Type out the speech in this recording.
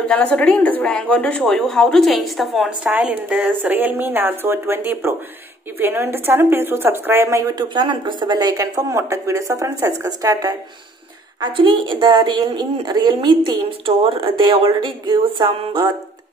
Channel. So today in this video I am going to show you how to change the font style in this Realme Narzo 20 Pro. If you are new in this channel, please do subscribe my YouTube channel and press the bell icon for more tech videos. So friends, let's get started. Actually, in Realme theme store, they already give some